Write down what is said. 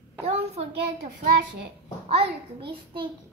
Don't forget to flush it, or it will be stinky.